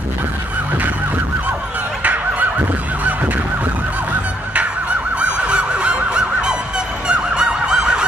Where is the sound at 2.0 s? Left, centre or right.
Right.